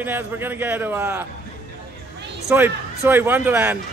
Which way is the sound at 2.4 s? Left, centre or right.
Centre.